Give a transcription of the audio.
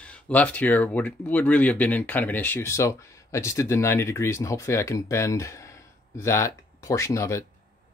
Left here would really have been in kind of an issue. So I just did the 90 degrees, and hopefully I can bend that portion of it.